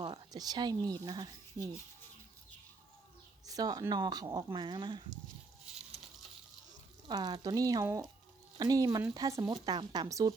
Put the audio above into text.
จะใช้มีดนะคะ มีด เซาะหน่อเขาออกมานะคะ ตั๋วนี้เฮา อันนี้มันถ้าสมมุติต๋ามสูตร